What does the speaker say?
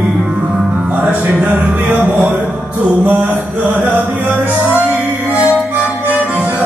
Para llenar de amor tu máscara de arcilla.